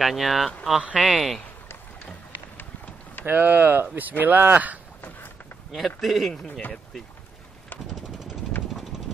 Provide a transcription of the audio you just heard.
Ikannya ohe. Ayo, bismillah. Nyeting, nyeting.